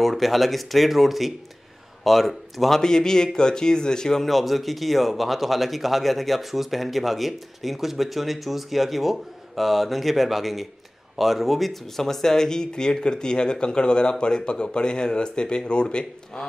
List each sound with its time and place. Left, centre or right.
0.0 s speech: centre
2.8 s speech: centre
4.3 s speech: centre; by 16.4 s left